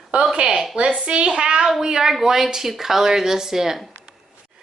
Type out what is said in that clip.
Okay, let's see how we are going to color this in.